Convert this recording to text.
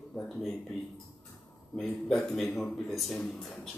That may not be the same in country.